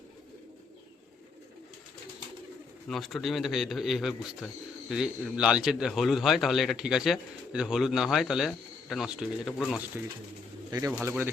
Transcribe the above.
নষ্ট ডিমে দেখো এইভাবে বুঝতে হয়, যদি লালচে হলুদ হয় তাহলে এটা ঠিক আছে, যদি হলুদ না হয় তাহলে এটা নষ্ট হয়ে গেছে, এটা পুরো নষ্ট হয়ে গেছে। এটা ভালো করে।